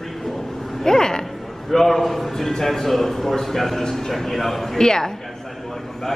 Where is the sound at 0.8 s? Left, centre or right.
Left.